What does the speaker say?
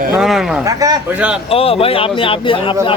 না না না। ও ভাই, আপনি আপনি আপনি।